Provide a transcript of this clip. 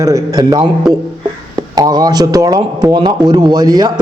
എല്ലാം ആകാശത്തോളം പോന്ന ഒരു വലിയ.